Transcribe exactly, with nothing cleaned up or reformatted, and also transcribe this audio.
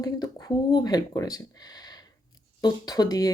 কিন্তু খুব হেল্প করেছেন তথ্য দিয়ে।